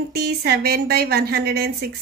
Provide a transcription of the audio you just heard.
7 by 106.